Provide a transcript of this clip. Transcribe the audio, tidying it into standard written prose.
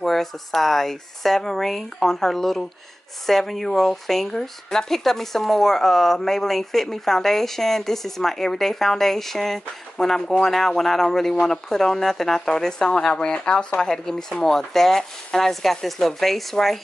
Wears a size 7 ring on her little 7-year-old fingers. And I picked up me some more Maybelline Fit Me foundation. This is my everyday foundation. When I'm going out, when I don't really want to put on nothing, I throw this on. I ran out, so I had to give me some more of that. And I just got this little vase right